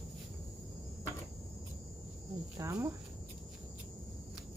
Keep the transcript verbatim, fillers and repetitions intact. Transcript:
Ahí estamos.